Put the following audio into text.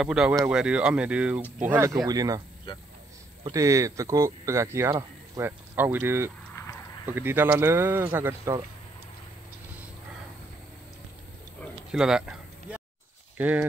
ပုၢ်ဒီဝဲၢ်ဝဲဒုး အီၣ်မ့ၤဒုး ဘူးဟီၣ်လၢကဝံၤလံနီၤ, အိၣ်တ့ၢ်သကိးတဂၤခံဂၤလီၤ, ဝဲအီၣ်ဝံၤဒုး ပကဒံတၢ်လီၢ်လၢဃၣ်ကတီၢ် ထံၣ်လိာ်သး, ကဲ.